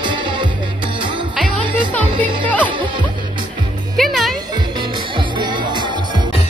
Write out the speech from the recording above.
I want to something too. Can I?